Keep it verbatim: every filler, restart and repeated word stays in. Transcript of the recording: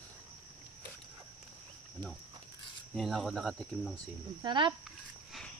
Ano? Ngayon lang ako nakatikim ng sili. Sarap.